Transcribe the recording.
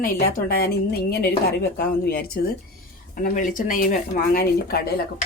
ഇല്ലാത്തതുകൊണ്ടാണ് ഞാൻ ഇന്ന് ഇങ്ങനെ ഒരു കറി വെക്കാമെന്ന് വിചാരിച്ചത്. കാരണം വെളിച്ചെണ്ണ ഈ വാങ്ങാൻ ഇനി കടയിലൊക്കെ.